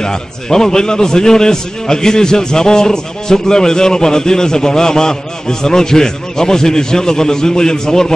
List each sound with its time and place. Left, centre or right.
0.0 s a man's voice: left